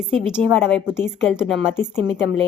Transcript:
విజయవాడ వైపు తీసుకెళ్తున్న మతిస్థిమితం లేని.